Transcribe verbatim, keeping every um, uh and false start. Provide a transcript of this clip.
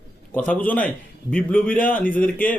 কথা বুঝো নাই? বিপ্লবীরা নিজেদেরকে।